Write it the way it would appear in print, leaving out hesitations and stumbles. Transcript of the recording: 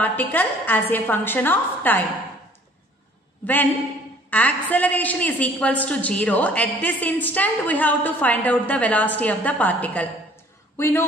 Particle as a function of time. When acceleration is equals to 0, at this instant we have to find out the velocity of the particle. We know